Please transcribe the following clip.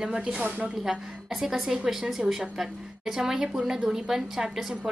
वरती short note लिहा, असे कसेही क्वेश्चन्स येऊ शकतात. त्याच्यामुळे हे पूर्ण दोन्ही पण चॅप्टर्स इम्पॉर्टंट.